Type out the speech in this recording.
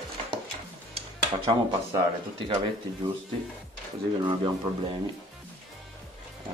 Facciamo passare tutti i cavetti giusti, così che non abbiamo problemi.